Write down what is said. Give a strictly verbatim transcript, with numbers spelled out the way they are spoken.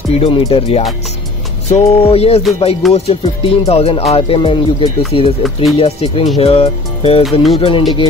Speedometer reacts. So yes, this bike goes till fifteen thousand R P M and you get to see this Aprilia stickering here. Here's the neutral indicator.